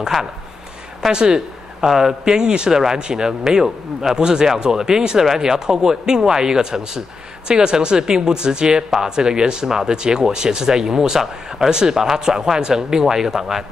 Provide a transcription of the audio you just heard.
看了。但是编译式的软体呢，没有，不是这样做的。编译式的软体要透过另外一个程式，这个程式并不直接把这个原始码的结果显示在荧幕上，而是把它转换成另外一个档案。